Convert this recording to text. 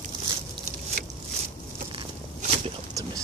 A bit optimistic.